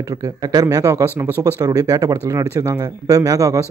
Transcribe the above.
இருக்கு. ஆக்டர் மேகா ஆகாஷ் நம்ம சூப்பர் ஸ்டாருடைய பேட்ட படத்தில் நடிச்சிருந்தாங்க. இப்போ மேகா ஆகாஷ்.